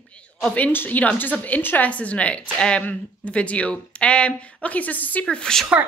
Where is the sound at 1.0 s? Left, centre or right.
Left.